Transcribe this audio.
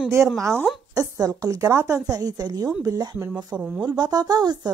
ندير معاهم السلق. الكراطه نتاعي تاع اليوم باللحم المفروم والبطاطا والسلق.